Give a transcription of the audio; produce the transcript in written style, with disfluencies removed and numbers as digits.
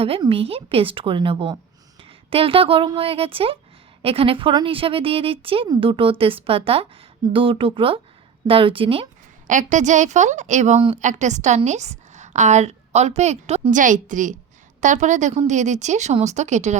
মিহি পেস্ট করে নেব। তেলটা গরম হয়ে গেছে। এখানে ফোড়ন হিসাবে দিয়ে দিচ্ছি দুটো তেজপাতা, দু টুকরো দারুচিনি, একটা জায়ফল এবং একটা স্টারনিস আর অল্প একটু জায়িত্রী। তারপরে দেখুন দিয়ে দিচ্ছি সমস্ত কেটে।